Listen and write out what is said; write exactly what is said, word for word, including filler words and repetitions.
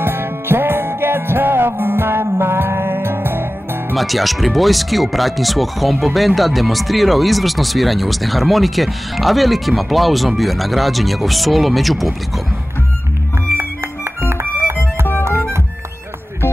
Can't get off my mind. Matijaš Pribojski u pratnji svog kombo benda demonstrirao izvrsno sviranje usne harmonike, a velikim aplauzom bio je nagrađen njegov solo među publikom.